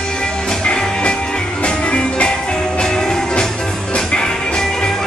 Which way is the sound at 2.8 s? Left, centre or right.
Centre.